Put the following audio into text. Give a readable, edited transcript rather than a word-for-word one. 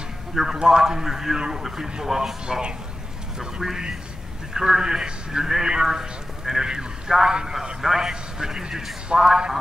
You're blocking the view of the people upslope. So please be courteous to your neighbors, and if you've gotten a nice strategic spot on